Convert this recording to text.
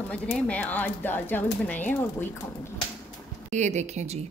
समझ रहे हैं, मैं आज दाल चावल बनाए हैं और वही खाऊंगी। ये देखें जी।